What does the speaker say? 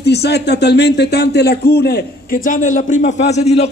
27 ha talmente tante lacune che già nella prima fase di lockdown.